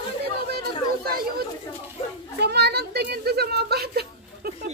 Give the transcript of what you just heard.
Hindi ba may naglusa yun? Sama ng tingin ko sa mga bata.